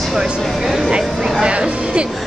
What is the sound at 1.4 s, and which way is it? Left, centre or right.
Speech, right.